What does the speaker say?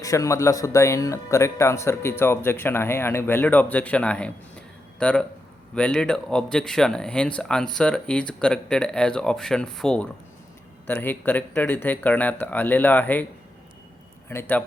ऑब्जेक्शनमधला सुद्धा in correct answer कीचं objection आहे आणि व्हॅलिड ऑब्जेक्शन आहे. तर valid objection, hence answer is corrected as option 4. तर हे करेक्टेड इथे करण्यात आलेलं आहे आणि त्या.